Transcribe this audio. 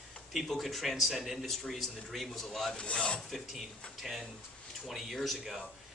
People could transcend industries, and the dream was alive and well 15, 10, 20 years ago.